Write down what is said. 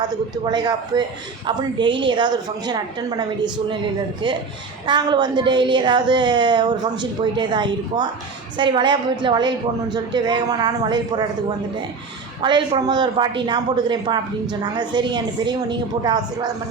காது குத்து, வளைகாப்பு அப்படின்னு டெய்லி ஏதாவது ஒரு ஃபங்க்ஷன் அட்டன் பண்ண வேண்டிய சூழ்நிலையில் இருக்குது. நாங்களும் வந்து டெய்லி ஏதாவது ஒரு ஃபங்க்ஷன் போயிட்டே தான் இருக்கோம். சரி, வளைகாப்பு வீட்டில் வளையல் போடணுன்னு சொல்லிட்டு வேகமாக நானும் வளையல் போடுற இடத்துக்கு வந்துட்டேன். வளையல் போடும்போது ஒரு பாட்டி, நான் போட்டுக்கிறேன்ப்பா அப்படின்னு சொன்னாங்க. சரிங்க, அந்த பெரியவங்க நீங்கள் போட்டு ஆசீர்வாதம் பண்ணி.